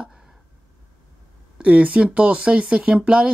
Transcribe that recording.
106 ejemplares.